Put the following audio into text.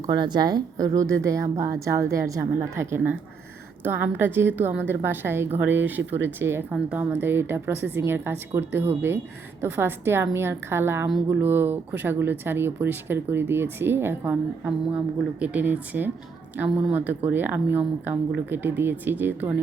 করা যায়, রোদে দেয়া বা জাল দেওয়ার ঝামেলা থাকে না। তো আমটা যেহেতু আমাদের বাসায় ঘরে এসে পড়েছে, এখন তো আমাদের এটা প্রসেসিংয়ের কাজ করতে হবে। তো ফার্স্টে আমি আর খালা আমগুলো খোসাগুলো ছাড়িয়ে পরিষ্কার করে দিয়েছি। এখন আম্মু আমগুলো কেটে নিচ্ছে আম্মুর মতো করে। আমিও আম্মুকে আমগুলো কেটে দিয়েছি, যেহেতু অনেক।